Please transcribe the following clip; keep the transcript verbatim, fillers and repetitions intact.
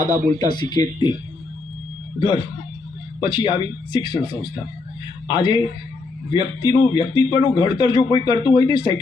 દાદા બોલતા શીખે તે ઘર, પછી આવી શિક્ષણ સંસ્થા. આજે વ્યક્તિનું વ્યક્તિત્વનું ઘડતર જો કોઈ કરતું હોય તે.